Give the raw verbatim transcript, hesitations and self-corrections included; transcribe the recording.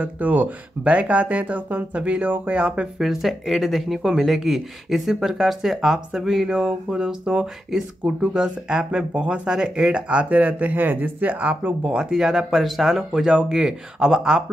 सकते हो। बैक आते हैं तो दोस्तों हम सभी लोगों को यहाँ पे फिर से एड देखने को मिलेगी। इसी प्रकार से आप सभी लोगों को दोस्तों इस कुटू गर्ल्स ऐप में बहुत सारे एड आते रहते हैं, जिससे आप लोग बहुत ही ज़्यादा परेशान हो जाओगे। अब आप।